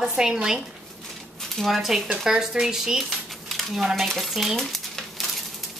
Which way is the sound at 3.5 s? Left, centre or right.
Centre.